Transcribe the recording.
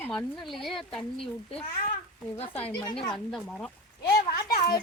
மண்ணுலயே தண்ணி விட்டு விவசாயம் பண்ணி வந்த மரம்.